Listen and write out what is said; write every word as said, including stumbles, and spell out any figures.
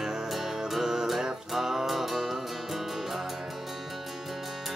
Never left Harlem alive.